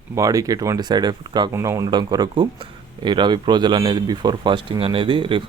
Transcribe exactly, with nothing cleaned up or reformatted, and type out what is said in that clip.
బాడీకి ఎటువంటి side effect కాకుండా ఉండడం కొరకు ఈ రబిప్రజోల్ అనేది బిఫోర్ ఫాస్టింగ్ అనేది.